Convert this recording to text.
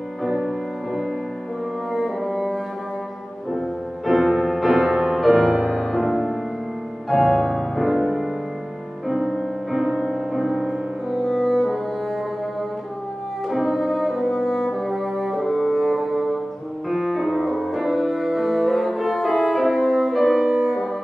(no speech)